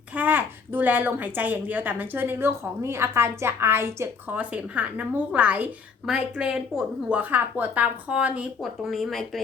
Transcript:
แค่ดูแลลมหายใจอย่างเดียว แต่มันช่วยในเรื่องของนี่อาการจะไอเจ็บคอเสมหะน้ำมูกไหล ไมเกรนปวดหัวค่ะ ปวดตามข้อนี้ปวดตรงนี้ไมเกรน